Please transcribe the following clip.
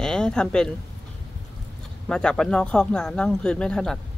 ทำเป็น มาจากบ้านนอกคอกนานั่งพื้นไม่ถนัด